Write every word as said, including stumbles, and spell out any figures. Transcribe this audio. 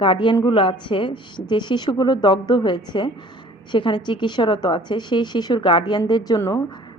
গার্ডিয়ানগুলো আছে, যে শিশুগুলো দগ্ধ হয়েছে, সেখানে চিকিৎসারত আছে, সেই শিশুর গার্ডিয়ানদের জন্য।